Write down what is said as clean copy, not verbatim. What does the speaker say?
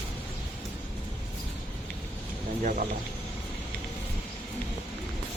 Ganja colour.